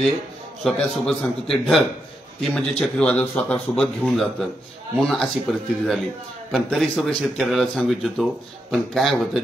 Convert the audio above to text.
सोप्यासोबत सांगतो ते ढग ती म्हणजे चक्रीवादळ स्वतःसोबत घेऊन जातं, म्हणून अशी परिस्थिती झाली. पण तरी सर्व शेतकऱ्याला सांगू इच्छितो, पण काय होतं.